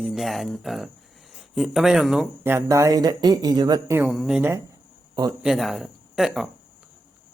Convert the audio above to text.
Answer. ഇത്രയുള്ളൂ 2021-ലെ ക്വസ്റ്റ്യനാണ് കേട്ടോ.